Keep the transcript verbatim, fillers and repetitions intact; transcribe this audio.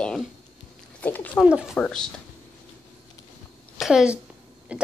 Game. I think it's from the first. Because